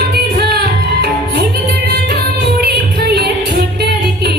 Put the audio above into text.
হলুদ রাঙা মুড়ি খাইয়ে ঠোঁটের কি।